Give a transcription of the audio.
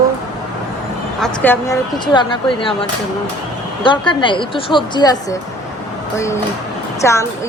আজকে আমি আর কিছু রান্না করিনি আমার জন্য, দরকার নাই। একটু সবজি আছে, ওই চাল।